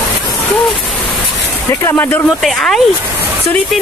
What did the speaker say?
Reklamador mo te ay. Sulitin.